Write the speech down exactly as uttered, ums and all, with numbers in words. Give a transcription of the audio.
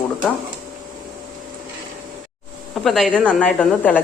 കൊടുക്കാം. അപ്പോൾ അതായത് നന്നായിട്ടൊന്ന് തിള.